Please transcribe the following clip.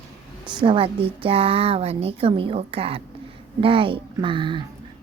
สวัสดีจ้า วันนี้ก็มีโอกาสได้มา